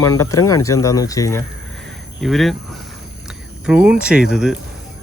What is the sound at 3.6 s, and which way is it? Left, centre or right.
Speech, centre.